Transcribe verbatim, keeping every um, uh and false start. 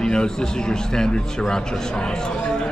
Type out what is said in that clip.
Knows this is your standard sriracha sauce.